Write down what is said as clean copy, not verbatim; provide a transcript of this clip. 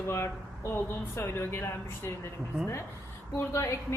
Var olduğunu söylüyor gelen müşterilerimiz de. Burada ekmeği